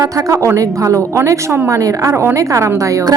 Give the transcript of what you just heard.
থাকা অনেক ভালো, অনেক সম্মানের আর অনেক আরামদায়ক।